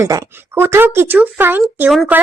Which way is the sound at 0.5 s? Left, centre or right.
Right.